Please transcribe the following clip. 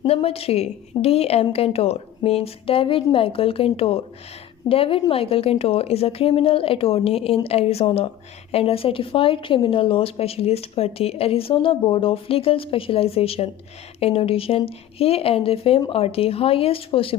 Number 3. D.M. Cantor means David Michael Cantor. David Michael Cantor is a criminal attorney in Arizona and a certified criminal law specialist for the Arizona Board of Legal Specialization. In addition, he and the firm are the highest possible.